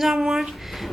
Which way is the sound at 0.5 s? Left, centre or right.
Centre.